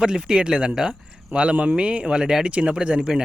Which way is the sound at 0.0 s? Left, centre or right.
Centre.